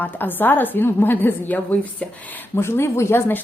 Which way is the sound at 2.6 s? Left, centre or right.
Left.